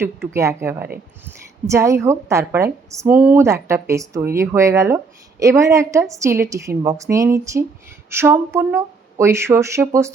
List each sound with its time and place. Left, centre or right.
0.3 s a woman's voice: centre